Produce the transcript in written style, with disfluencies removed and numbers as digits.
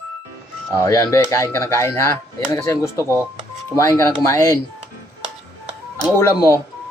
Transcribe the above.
Oh, yan be, kain ka ng kain ha. Ayan kasi ang gusto ko. Kumain ka ng kumain. Ang ulam mo,